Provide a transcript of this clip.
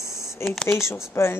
A facial sponge.